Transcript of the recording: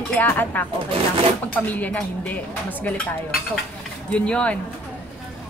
I-attack, okay lang. Pero pag pamilya na, hindi. Mas galit tayo. So, yun yun.